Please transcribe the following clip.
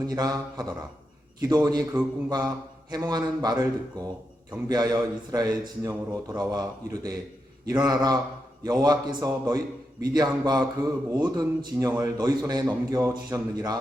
하더라. 기드온이 그 꿈과 해몽하는 말을 듣고 경배하여 이스라엘 진영으로 돌아와 이르되 일어나라, 여호와께서 너희 미디안과 그 모든 진영을 너희 손에 넘겨 주셨느니라.